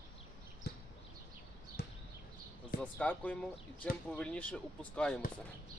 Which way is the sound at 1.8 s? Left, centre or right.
Left.